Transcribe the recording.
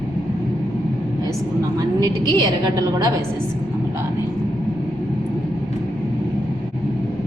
వేసుకున్నాం. అన్నిటికీ ఎర్రగడ్డలు కూడా వేసేసుకున్నాం అలానే.